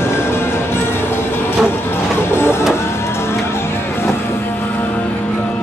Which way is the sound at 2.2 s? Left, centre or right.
Left.